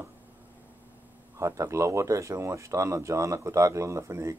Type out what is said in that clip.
Hataklawvtesv owv stana janvko taklvnvfenv.